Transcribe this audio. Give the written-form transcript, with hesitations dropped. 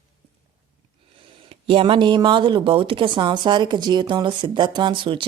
యమ నియమాదులు భౌతిక సాంసారిక జీవితంలో సిద్ధత్వాన్ని సూచిస్తాయి.